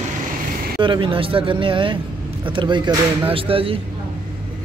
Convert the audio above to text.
और अभी नाश्ता करने आए, अतर भाई कर रहे हैं नाश्ता जी।